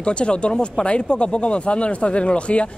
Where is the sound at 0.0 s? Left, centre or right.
Left.